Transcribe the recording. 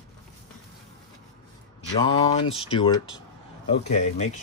John Stewart. Okay, make